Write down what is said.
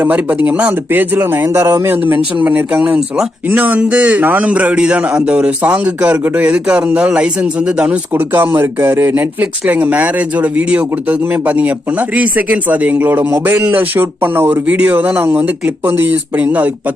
மாதிரி பாத்தீங்கன்னா அந்த பேஜ்ல நயன்தாராவுமே வந்து மென்ஷன் பண்ணிருக்காங்கன்னு சொல்லலாம். இன்னும் வந்து நானும் ரவுடி தான் அந்த ஒரு சாங்குக்கா இருக்கட்டும் எதுக்கா இருந்தாலும் லைசன்ஸ் வந்து தனுஷ் கொடுக்காம இருக்காரு. நெட்ஃபிளிக்ஸ்ல எங்க மேரேஜோட வீடியோ கொடுத்ததுக்குமே பாத்தீங்க அப்படின்னா 3 செகண்ட்ஸ் அது எங்களோட மொபைல்ல ஷூட் பண்ண ஒரு வீடியோ தான் நாங்க வந்து கிளிப் வந்து யூஸ் பண்ணியிருந்தோம். அதுக்கு